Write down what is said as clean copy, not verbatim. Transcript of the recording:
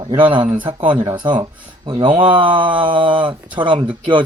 일어나는 사건이라서 뭐 영화처럼.